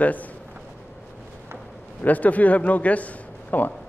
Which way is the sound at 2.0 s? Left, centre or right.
Left.